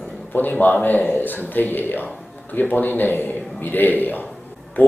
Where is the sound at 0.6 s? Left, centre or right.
Left.